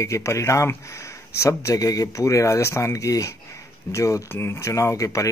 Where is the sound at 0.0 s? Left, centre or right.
Left.